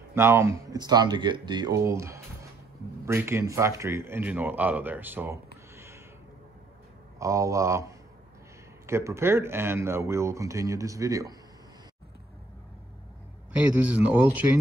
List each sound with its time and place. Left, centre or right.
0.1 s speech: centre
7.2 s speech: centre
13.6 s a man's voice: centre